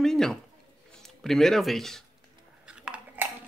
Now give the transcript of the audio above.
Não. Primeira vez.